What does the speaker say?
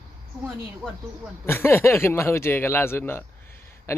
คู่มื้อนี้อ้วนตู้อ้วนตู้ ขึ้นมาเจอกันล่าสุดเนาะ อัน